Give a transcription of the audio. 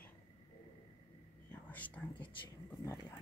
Yavaştan geçeyim bunları yani.